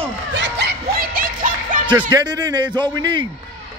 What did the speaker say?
Get that point they took from Just get it in, is all we need.